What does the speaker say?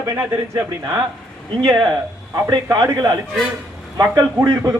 என்ன தெரிஞ்சு அப்படின்னா, இங்க அப்படியே காடுகளை அழிச்சு மக்கள் கூடியிருப்பு.